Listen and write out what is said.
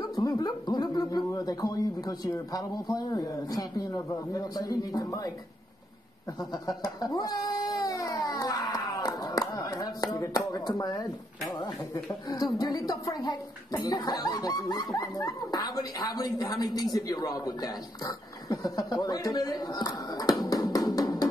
Bloop, bloop, bloop, bloop. They call you because you're a paddleball player, you're a champion of New York City. Needs a mic. Wow! I have some. You can talk it to my head. All right. To your little friend head. How many things have you robbed with that? Well, Wait a minute.